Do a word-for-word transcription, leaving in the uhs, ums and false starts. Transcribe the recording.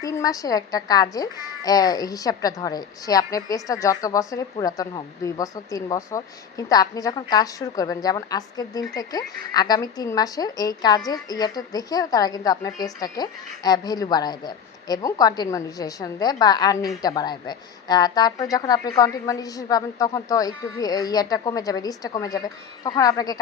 তিন মাসের একটা কাজের হিসাবটা ধরে। সে আপনার পেজটা যত বছরই পুরাতন হোক, দুই বছর, তিন বছর, কিন্তু আপনি যখন কাজ শুরু করবেন, যেমন আজকের দিন থেকে আগামী তিন মাসের এই কাজের ইয়েটা দেখে তারা কিন্তু আপনার পেজটাকে ভ্যালু বাড়ায় দেয় এবং কন্টেন্ট মনিটাইজেশন দেয় বা আর্নিংটা বাড়ায় দেয়। তারপরে যখন আপনি কন্টেন্ট মনিটাইজেশন পাবেন তখন তো একটু ইয়েটা কমে যাবে, রিচটা কমে যাবে, তখন আপনাকে।